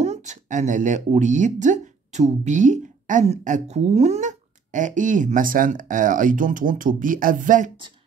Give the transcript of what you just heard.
أنا لا أريد، to be أن أكون إيه مثلا، I don't want to be a vet.